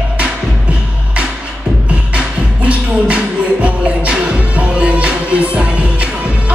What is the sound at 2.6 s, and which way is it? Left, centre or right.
Music, right.